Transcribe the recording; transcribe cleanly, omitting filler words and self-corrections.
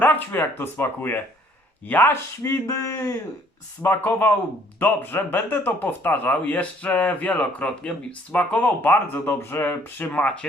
Sprawdźmy, jak to smakuje. Jaśmin smakował dobrze, będę to powtarzał jeszcze wielokrotnie. Smakował bardzo dobrze przy macie.